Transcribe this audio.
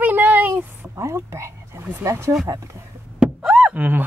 Be nice. Wild Brad in his natural habitat.